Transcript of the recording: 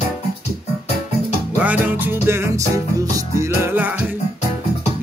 Why don't you dance if you're still alive?